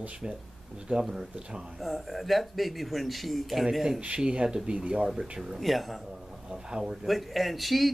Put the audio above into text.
Schmidt was governor at the time. That may be when she came in. And I think she had to be the arbiter of how we're going. And she